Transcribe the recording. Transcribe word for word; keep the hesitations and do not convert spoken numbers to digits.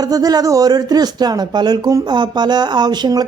യഥാർത്ഥത്തിൽ അത് ഓരോരുത്തരും ഇഷ്ടമാണ്. പലർക്കും ആ, പല ആവശ്യങ്ങൾ.